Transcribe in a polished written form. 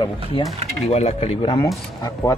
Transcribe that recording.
La bujía igual la calibramos a 4.